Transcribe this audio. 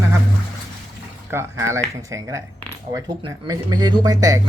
นะครับ ก็หาอะไรแข็งๆก็ได้ เอาไว้ทุบนะ ไม่ใช่ทุบให้แตกนะ